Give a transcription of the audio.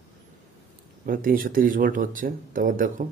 মানে 330 ভোল্ট হচ্ছে। তারপর দেখো।